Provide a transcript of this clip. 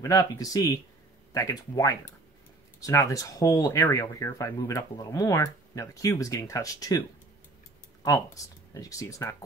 It up, you can see that gets wider. So now this whole area over here, if I move it up a little more, now the cube is getting touched too. Almost. As you can see, it's not